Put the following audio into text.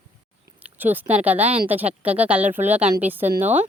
చూస్తున్నారు కదా ఎంత చక్కగా కలర్ఫుల్గా కనిపిస్తుందో.